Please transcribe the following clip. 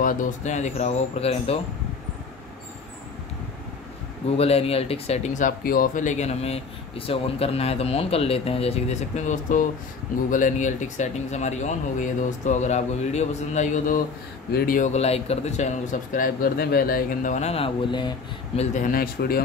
बाद दोस्तों यहाँ दिख रहा होगा, ऊपर करें तो Google analytics settings आपकी ऑफ है, लेकिन हमें इसे ऑन करना है तो हम ऑन कर लेते हैं। जैसे कि देख सकते हैं दोस्तों Google analytics settings हमारी ऑन हो गई है। दोस्तों अगर आपको वीडियो पसंद आई हो तो वीडियो को लाइक कर दें, चैनल को सब्सक्राइब कर दें, बेल आइकन दबाना ना भूलें। मिलते हैं नेक्स्ट वीडियो।